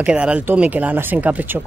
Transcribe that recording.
A quedar al Tommy, que la Ana se encaprichó.